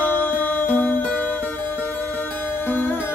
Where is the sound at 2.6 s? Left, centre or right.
Left.